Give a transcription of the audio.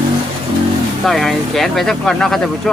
ต่อยให้แขนไปสักก่อนเนาะครับท่านผู้ชม